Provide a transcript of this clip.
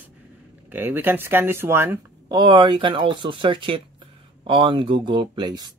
Okay, we can scan this one, or you can also search it on Google Play.